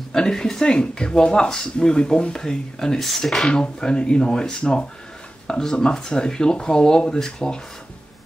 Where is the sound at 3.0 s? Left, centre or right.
Centre.